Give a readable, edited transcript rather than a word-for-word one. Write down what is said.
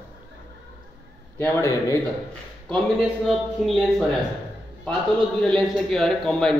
त्यहाँबाट हेर्ने है त। Combination of thin lens भनेको छ, पातलो दुईवटा लेन्सलाई के गर्ने? कम्बाइन।